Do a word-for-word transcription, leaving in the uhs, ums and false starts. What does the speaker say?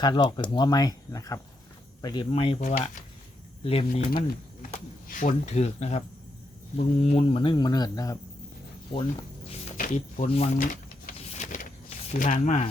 คัดลอกไปหัวไม้นะครับ ไปเล่มไม้เพราะว่า เล่มนี้มัน ฝนถือกนะครับ มึงมุนมานึ่งมาเนิดนะครับ ฝน ติดฝนวัง ที่ผ่านมา